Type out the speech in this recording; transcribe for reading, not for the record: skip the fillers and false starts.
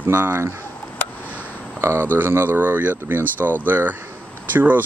9. There's another row yet to be installed there. 2 rows.